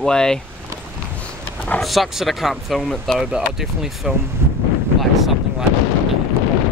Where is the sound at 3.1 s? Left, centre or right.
Centre.